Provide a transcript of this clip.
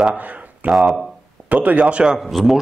A toto je ďalšia z